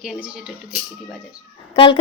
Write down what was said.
এনেছে সেটা একটু দেখিয়ে দিই বাজার। কালকে।